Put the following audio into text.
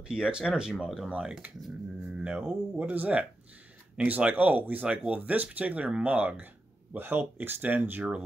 PXEnergy mug? And I'm like, no, what is that? And he's like, oh, he's like, well, this particular mug will help extend your